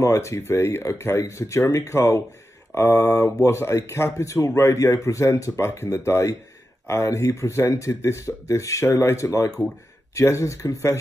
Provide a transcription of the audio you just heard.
ITV, okay, so Jeremy Kyle was a Capital Radio presenter back in the day, and he presented this show late at night called Jez's